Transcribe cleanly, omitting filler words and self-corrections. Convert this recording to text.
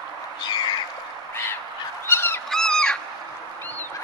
(no speech)